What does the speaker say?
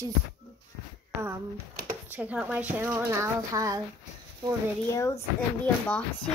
Just check out my channel and I'll have more videos and the unboxing.